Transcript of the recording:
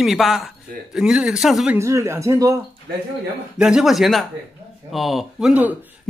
1.8米。对。你这上次问你这是2000多？ 2000块钱吧。 2000块钱的。对。哦，温度。